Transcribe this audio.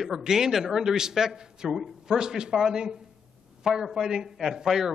Gained and earned the respect through first responding, firefighting, and fire.